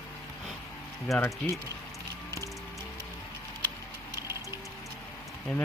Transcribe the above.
ഇതിറക്കി.